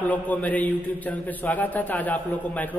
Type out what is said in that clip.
लोग को मेरे YouTube channel पे स्वागत है। तो आज आप लोग को माइक्रो।